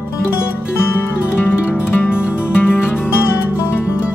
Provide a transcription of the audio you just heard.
(no speech)